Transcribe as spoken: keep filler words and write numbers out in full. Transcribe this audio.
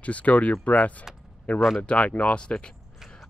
Just go to your breath and run a diagnostic.